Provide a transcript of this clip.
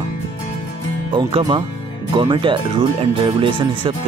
ᱚᱱᱠᱟ ᱢᱟ government rule and regulation ᱦᱤᱥᱟᱹᱵ ᱛᱮ᱾